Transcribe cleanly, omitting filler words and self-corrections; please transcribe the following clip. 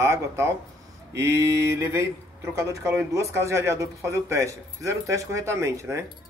Água e tal. E levei trocador de calor em duas casas de radiador para fazer o teste. Fizeram o teste corretamente, né?